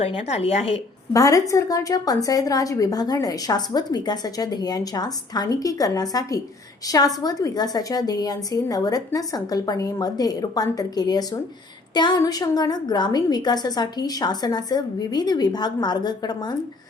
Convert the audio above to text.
करण्यात आली आहे. भारत सरकारच्या पंचायत राज विभागानं शाश्वत विकासाच्या ध्येयांच्या स्थानिकीकरणासाठी शाश्वत विकासाच्या ध्येयांचे नवरत्न संकल्पनेमध्ये रूपांतर केले असून त्या अनुषंगानं ग्रामीण विकासासाठी शासनाचं विविध विभाग मार्गक्रमण.